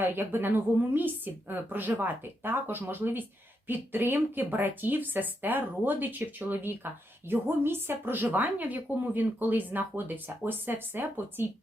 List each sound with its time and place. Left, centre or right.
0.0 s speech: right